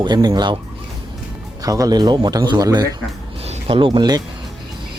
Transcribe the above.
M1 เรา เขาก็เลยโละหมดทั้งสวนเลย พอลูกมันเล็ก.